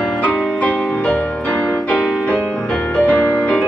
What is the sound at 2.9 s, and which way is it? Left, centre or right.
Music, centre.